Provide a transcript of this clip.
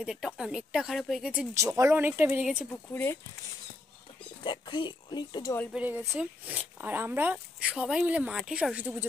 ওয়েদারটা অনেকটা খারাপ হয়ে গেছে, জল অনেকটা বেড়ে গেছে পুকুরে, দেখাই অনেকটা জল বেড়ে গেছে। আর আমরা সবাই মিলে মাঠে সরস্বতী পুজো।